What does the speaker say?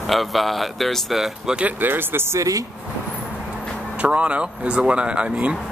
Of there's the, look it, there's the city. Toronto is the one I mean.